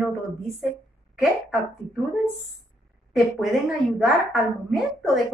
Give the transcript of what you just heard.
2 dice, ¿qué aptitudes te pueden ayudar al momento de